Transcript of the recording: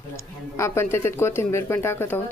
आपण त्याच्यात कोथिंबीर पण टाकत आहोत.